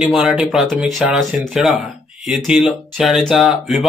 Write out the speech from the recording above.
मराठी प्राथमिक शाळा शिंदखेडा येथील शाळेचा विभाग.